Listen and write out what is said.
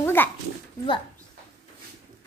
Lugar. Vamos.